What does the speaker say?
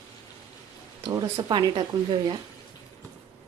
थोडंसं पाणी टाकून घेऊया.